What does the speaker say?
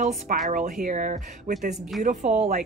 Spiral here with this beautiful like